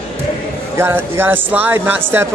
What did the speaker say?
You gotta slide, not step.